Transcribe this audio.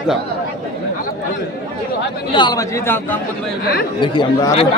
দাম। দেখি আমরা আরো।